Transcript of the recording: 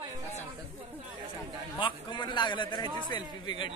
बाक्क म्हण लागलं तर ह्याची सेल्फी बिघडली.